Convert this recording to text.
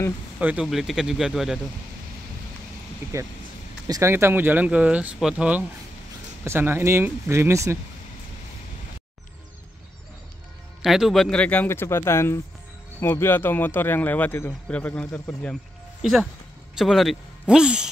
Oh, itu beli tiket juga tuh, ada tuh tiket. Ini sekarang kita mau jalan ke sport hall ke sana. Ini gerimis nih. Nah, itu buat ngerekam kecepatan mobil atau motor yang lewat itu berapa kilometer per jam. Bisa, coba lari. Wush.